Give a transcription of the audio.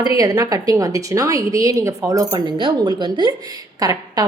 மாதிரி எதனா கட்டிங் வந்துச்சுன்னா இதையே நீங்கள் ஃபாலோ பண்ணுங்கள், உங்களுக்கு வந்து கரெக்டாக.